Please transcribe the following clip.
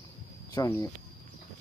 ช่วงนี้